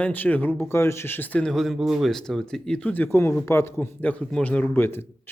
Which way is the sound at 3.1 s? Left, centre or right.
Left.